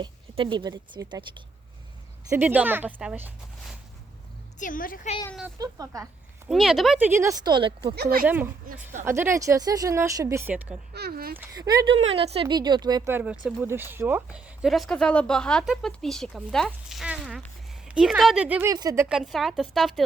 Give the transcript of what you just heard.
Це тобі будуть цвіточки. Собі вдома поставиш. Тім, може, хай воно тут поки? Ні, давай тоді на столик покладемо. На стол. А до речі, оце вже наша беседка. Ага. Ну, я думаю, на це відео твоє перше це буде все. Ти розказала багато підписчикам, да? Ага. І хто не дивився до кінця, то ставте.